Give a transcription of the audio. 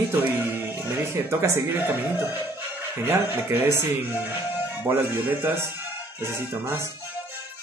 Y me dije, toca seguir el caminito. Genial, me quedé sin bolas violetas, necesito más.